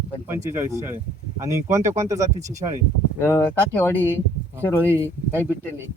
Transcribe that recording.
45 शेळ्या. आणि कोणत्या कोणत्या जातीची शेळी? काठेवाडी, शिरोळी, काही बिट्टली.